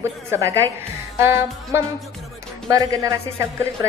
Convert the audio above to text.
Sebagai meregenerasi sel kulit.